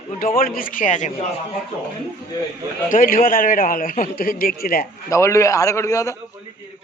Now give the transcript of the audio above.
ও double বিষ খেয়ে আছে। তুই ঢুকা দাঁড়বে, এটা ভালো। তুই দেখছি দেখ। ডবল হাতে করে দাও তো।